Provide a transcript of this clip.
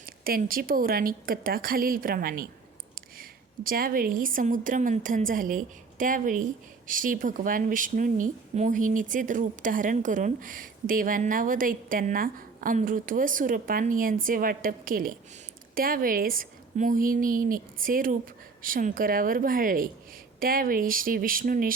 त्यांची पौराणिक कथा खालीलप्रमाणे. ज्यावेळी समुद्रमंथन झाले त्यावेळी श्री भगवान विष्णूंनी मोहिनीचे रूप धारण करून देवांना व दैत्यांना अमृत व सुरपान यांचे वाटप केले. त्यावेळेस मोहिनीचे रूप शंकरावर भाळले. त्यावेळी श्री विष्णूने.